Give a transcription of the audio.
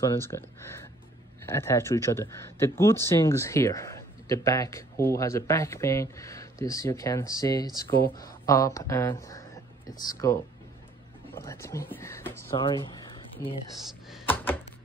One is good attached to each other. The good thing is here, the back, who has a back pain, this you can see it's go up and it's go, let me, sorry, yes.